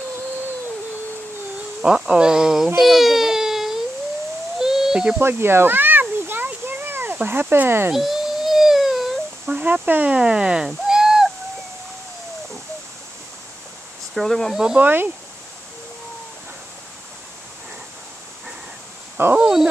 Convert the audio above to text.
Uh-oh. Pick your pluggy out. Mom, we gotta get her. What happened? What happened? Stroller went bye-bye? Oh, no.